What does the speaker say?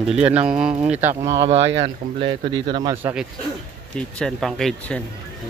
Bilihan ng itak mga kabayan. Kompleto dito naman sa kitchen, pang kitchen.